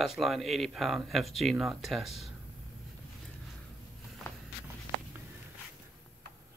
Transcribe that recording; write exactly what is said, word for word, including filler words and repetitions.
Fastline eighty pound F G knot test.